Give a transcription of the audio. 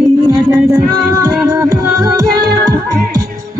家的小哥哥呀。